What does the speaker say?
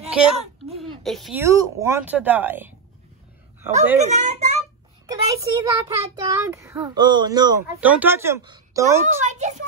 Kid, if you want to die, I'll bury you. Can I see that pet dog? Oh, no. Don't touch him. Don't. No, I just